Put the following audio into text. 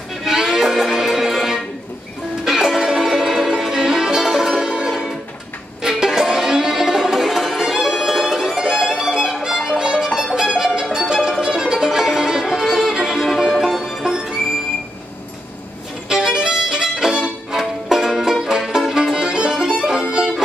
(no speech)